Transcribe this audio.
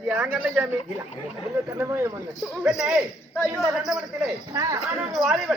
என் கண்ணன் சாமி. இல்ல, உங்க கண்ணமே பெண்ணே, இந்த நந்தவனத்திலே நான் உங்க வாலிபன்.